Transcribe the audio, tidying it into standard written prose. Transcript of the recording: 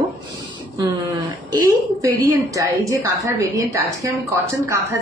এই ভেরিয়েন্টটা, এই যে কাঁথার ভেরিয়েন্ট, আজকে আমি কটন কাঁথা।